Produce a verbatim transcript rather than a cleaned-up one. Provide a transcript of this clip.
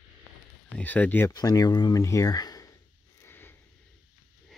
Like I said, you have plenty of room in here.